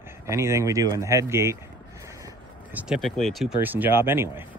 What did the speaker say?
Anything we do in the headgate is typically a two-person job anyway.